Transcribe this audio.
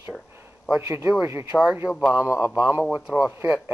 What you do is you charge Obama. Obama would throw a fit.